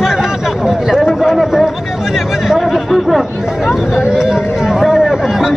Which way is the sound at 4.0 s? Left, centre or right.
Centre.